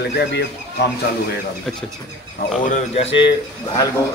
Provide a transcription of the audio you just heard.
अभी ये काम चालू होएगा अभी। अच्छा। और जैसे घायल।